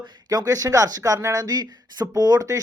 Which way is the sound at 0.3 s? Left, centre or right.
Right.